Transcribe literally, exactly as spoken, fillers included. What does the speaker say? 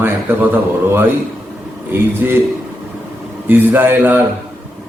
একটা কথা বলো ভাই, এই যে ইসরায়েল আর